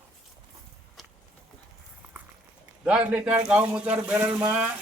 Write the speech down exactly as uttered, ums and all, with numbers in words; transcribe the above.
દસ લીટર ગૌમૂત્ર બેરલમાં.